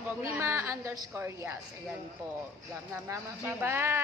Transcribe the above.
Mima_Yas. Ayan po. Bye-bye!